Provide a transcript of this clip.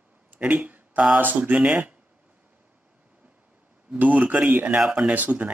Ready? તો આ અશુદ્ધિને દૂર કરી અને આપણને શુદ્ધ.